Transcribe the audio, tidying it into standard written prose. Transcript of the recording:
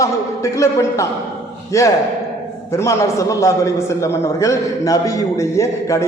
Declare பண்ணிட்டான். ஏன்? பெருமானார் ஸல்லல்லாஹு அலைஹி வஸல்லம் அவர்கள் நபியுடைய